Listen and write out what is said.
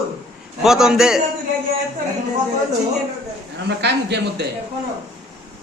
প্রথম দে। আমরা কাই মুখের মধ্যে।